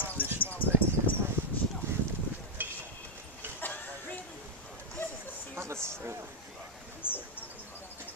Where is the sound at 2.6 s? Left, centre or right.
Right.